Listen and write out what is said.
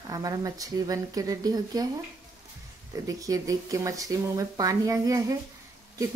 हमारा मछली बन के रेडी हो गया है। तो देखिए, देख के मछली मुंह में पानी आ गया है।